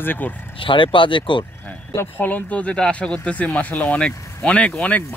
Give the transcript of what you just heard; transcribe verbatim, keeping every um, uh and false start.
Acre. সাড়ে পাঁচ acre. হ্যাঁ, ফলন তো যেটা আশা করতেছি মাশাআল্লাহ অনেক অনেক অনেক।